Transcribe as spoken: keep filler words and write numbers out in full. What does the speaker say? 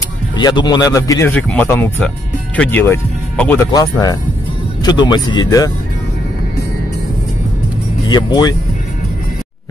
Я думаю, наверное, в Геленджик мотануться. Что делать? Погода классная. Что дома сидеть, да? Ебой.